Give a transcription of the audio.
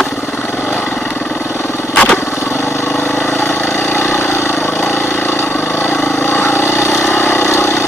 (no speech)